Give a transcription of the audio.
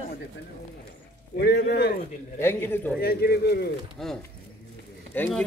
Oraya da Engini doğru. Engini doğru. Ha. Engin.